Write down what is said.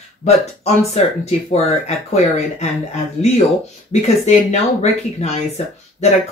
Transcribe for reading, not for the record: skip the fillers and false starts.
But uncertainty for Aquarian and Leo, because they now recognize that.